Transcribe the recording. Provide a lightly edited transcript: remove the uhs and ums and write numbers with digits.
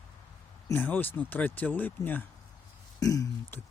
Ось на 3 липня.